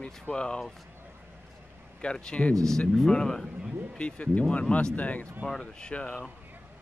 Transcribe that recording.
2012. Got a chance to sit in front of a P-51 Mustang as part of the show.